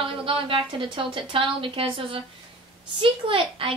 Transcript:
We were going back to the Tilted Tunnel because there's a secret, I